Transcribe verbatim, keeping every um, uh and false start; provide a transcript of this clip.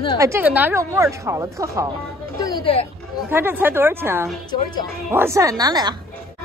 哎，这个拿肉末炒了特好。对对对，你看这才多少钱？九十九。哇塞，拿俩。